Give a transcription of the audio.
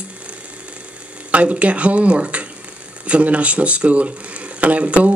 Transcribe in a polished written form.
I would get homework from the national school, and I would go